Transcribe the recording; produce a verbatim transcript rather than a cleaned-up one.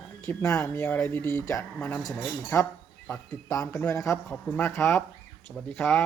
คลิปหน้ามีอะไรดีๆ จะมานำเสนออีกครับฝากติดตามกันด้วยนะครับ ขอบคุณมากครับ สวัสดีครับ